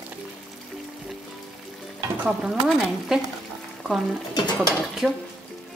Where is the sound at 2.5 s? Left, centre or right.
Centre.